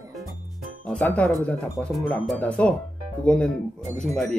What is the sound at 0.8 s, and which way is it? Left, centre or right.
Speech, centre.